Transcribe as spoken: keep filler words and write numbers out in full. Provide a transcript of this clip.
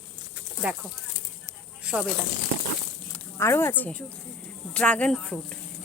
দেখো সবেদা, আরও আছে ড্রাগন ফ্রুট।